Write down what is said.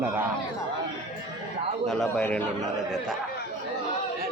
42.5 జత.